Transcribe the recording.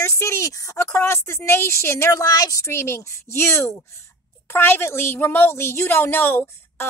City, across this nation. They're live streaming you privately, remotely. You don't know.